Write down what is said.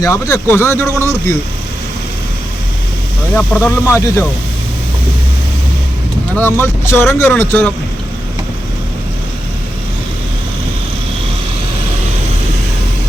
ഞാൻ ഇപ്പൊ check post ഇവിടെ കൊണ്ട് നിർത്തിയത്. അതിന് അപ്പുറത്തോട്ട് മാറ്റി വെച്ചോ. അങ്ങനെ നമ്മൾ ചുരം കയറണം, ചുരം.